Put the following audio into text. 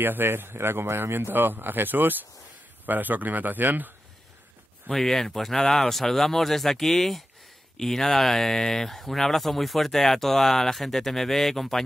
Y hacer el acompañamiento a Jesús para su aclimatación. Muy bien, pues nada, os saludamos desde aquí y nada, un abrazo muy fuerte a toda la gente TMB, compañeros.